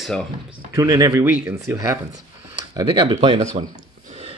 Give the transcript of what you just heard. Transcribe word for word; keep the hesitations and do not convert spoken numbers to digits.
So tune in every week and see what happens. I think I'll be playing this one.